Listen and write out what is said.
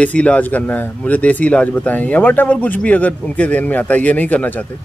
देसी इलाज करना है, मुझे देसी इलाज बताएं या व्हाटएवर कुछ भी अगर उनके ज़हन में आता है, ये नहीं करना चाहते।